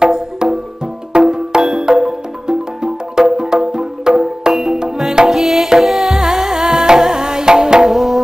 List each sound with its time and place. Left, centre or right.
0.0 s music: right
5.3 s music: centre; by 7.9 s right
7.9 s music: centre